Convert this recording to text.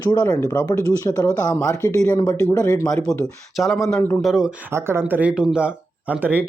చూడాలండి. ప్రాపర్టీ చూసిన తర్వాత ఆ మార్కెట్ ఏరియాని బట్టి కూడా రేట్ మారిపోతుంది. చాలామంది అంటుంటారు అక్కడ అంత రేట్ ఉందా, అంత రేట్.